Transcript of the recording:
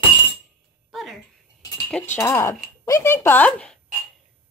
Butter. Good job. What do you think, Bob?